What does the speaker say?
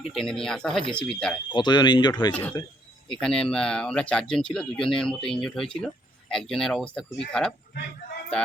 টেনে নিয়ে আসা হয় জেসিবির দ্বারা। কতজন ইনজোর্ড হয়েছে এতে? এখানে আমরা চারজন ছিল, দুজনের মতো ইনজোর্ড হয়েছিল, একজনের অবস্থা খুবই খারাপ। তা।